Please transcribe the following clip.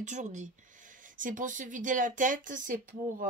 Toujours dit. C'est pour se vider la tête, c'est pour...